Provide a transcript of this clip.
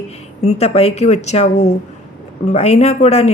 ఇంత పైకి వచ్చావు. అయినా కూడా.